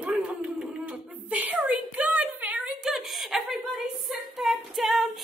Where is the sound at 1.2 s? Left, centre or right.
Right.